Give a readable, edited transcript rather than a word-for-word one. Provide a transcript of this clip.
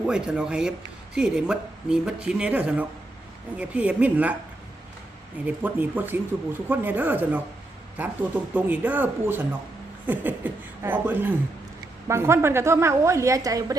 อ้ย สนอกให้เอฟซีได้หมดหนี้หมดสินแน่เด้อสนอก ทั้งเอฟซีแอดมินละ ให้ได้ปลดหนี้ปลดสินสู่ผู้สู่คนแน่เด้อสนอก สามตัวตรงๆ อีกเด้อปู่สนอก ขอเพิ่น บางคนเพิ่นก็โทรมา โอ้ย เหลือใจบ่ได